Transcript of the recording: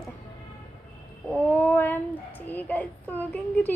OMG guys, looking.